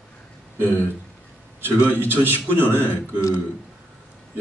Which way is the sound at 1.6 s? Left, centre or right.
Right.